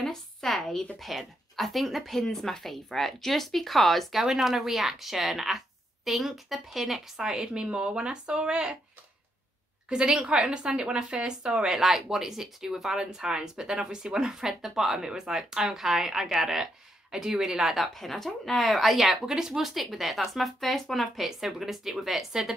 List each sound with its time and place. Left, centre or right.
0.0 s a sound: centre
0.9 s speech: centre
4.2 s speech: centre
7.2 s a woman's voice: centre
9.8 s a woman's voice: centre
17.9 s speech: centre